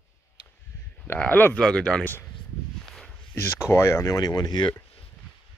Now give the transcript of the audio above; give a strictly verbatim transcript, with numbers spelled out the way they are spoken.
Nah, I love vlogging down here. It's just quiet. I'm the only one here.